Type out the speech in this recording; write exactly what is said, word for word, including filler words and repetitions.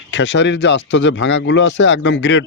খেসারির যে আস্ত যে ভাঙাগুলো আছে একদম গ্রেড।